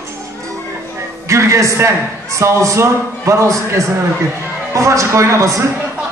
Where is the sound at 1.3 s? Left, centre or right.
Right.